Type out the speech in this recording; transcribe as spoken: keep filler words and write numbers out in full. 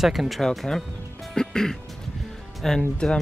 Second trail cam, and um,